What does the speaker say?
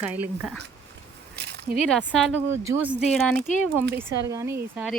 కాయలు ఇంకా ఇవి రసాలు జ్యూస్ తీయడానికి పంపిస్తారు, కానీ ఈసారి.